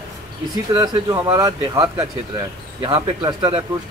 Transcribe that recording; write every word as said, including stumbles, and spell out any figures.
इसी तरह से जो हमारा देहात का क्षेत्र है, यहाँ पे क्लस्टर अप्रोच।